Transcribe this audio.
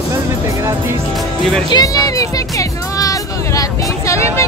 Totalmente gratis. Diversión. ¿Quién le dice que no a algo gratis? A mí me